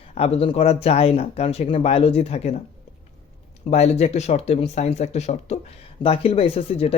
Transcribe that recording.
আবেদন করা যায় না, কারণ সেখানে বায়োলজি থাকে না। বায়োলজি একটা শর্ত এবং সায়েন্স একটা শর্ত। দাখিল বা এসএসসি যেটা।